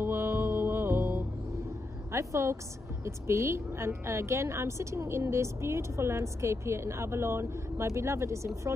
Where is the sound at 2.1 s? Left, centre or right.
Right.